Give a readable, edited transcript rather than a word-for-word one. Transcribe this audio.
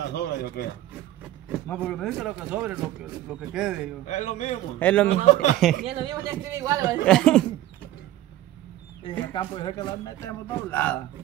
Sobra, yo creo. No, porque no dice lo que sobre, lo que quede. Digo. Es lo mismo. Es lo mismo. No, ni es lo mismo, ya escribe igual. Y en el campo dice que la metemos doblada.